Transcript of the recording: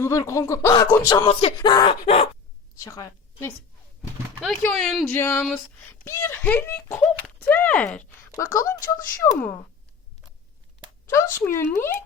Haber kanka? Aa, konuşan maske. Aa, aa. Şaka. Neyse. Sıradaki oyuncağımız bir helikopter. Bakalım çalışıyor mu? Çalışmıyor. Niye?